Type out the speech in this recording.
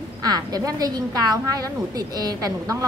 อ่ะเดี๋ยวพี่แอมจะยิงกาวให้แล้วหนูติดเองแต่หนูต้อง